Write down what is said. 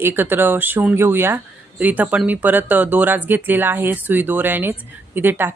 एकत्र शिवून घेऊया. तर इथं पण मी परत दोराच घेतलेला आहे, सुई दोऱ्यानेच इथे टाके.